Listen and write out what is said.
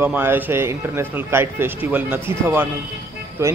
આવ્યા છે, international kite festival નથી થવાનું. તો એની